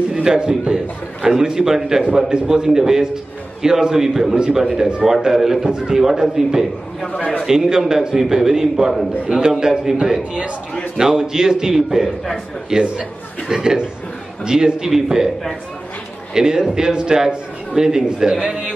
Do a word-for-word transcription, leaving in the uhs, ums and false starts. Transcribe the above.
City tax we pay, and municipality tax for disposing the waste. Here also we pay municipality tax, water, electricity, what else we pay? Income tax we pay, very important. Income tax we pay. Now G S T we pay. Yes. Yes. G S T we pay. Any other sales tax, many things there.